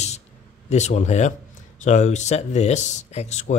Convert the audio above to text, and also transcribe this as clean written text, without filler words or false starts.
This one here. So set this x squared.